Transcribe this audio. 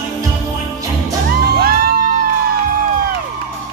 Nhau anh chẳng.